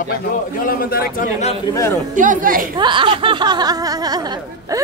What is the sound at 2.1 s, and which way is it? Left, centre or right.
Speech, right.